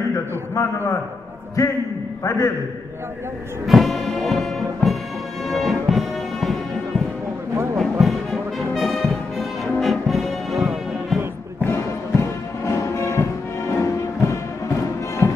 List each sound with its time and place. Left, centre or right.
0.6 s a man's voice: left
2.2 s a man's voice: left
3.6 s music: centre
7.7 s music: centre
11.6 s music: left